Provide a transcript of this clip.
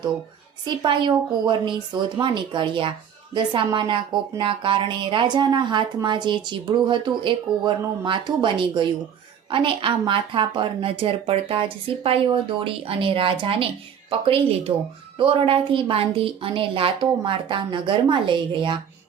સિપાહીઓ કુંવરની શોધમાં નીકળ્યા. દશામાના કોપના કારણે રાજાના હાથમાં જે ચીભડું હતું એ કુંવરનું માથું બની ગયું અને આ માથા પર નજર પડતા જ સિપાહીઓ દોડી અને રાજાને પકડી લીધો. દોરડાથી બાંધી અને લાતો મારતા નગરમાં લઈ ગયા.